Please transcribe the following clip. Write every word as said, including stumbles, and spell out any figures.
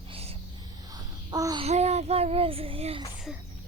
Ah, hayal.